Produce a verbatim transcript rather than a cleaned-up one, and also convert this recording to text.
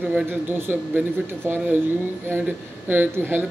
Provider those benefit for you and uh, to help.